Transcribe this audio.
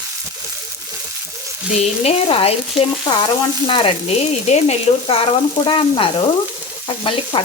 దీన్నే రాయలసీమ కారం అంటున్నారండి. ఇదే నెల్లూరు కారం అని కూడా అన్నారు. అది మళ్ళీ.